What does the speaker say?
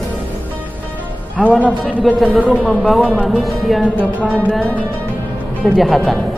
Hawa nafsu juga cenderung membawa manusia kepada kejahatan.